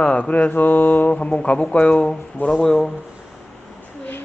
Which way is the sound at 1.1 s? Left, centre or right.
Left.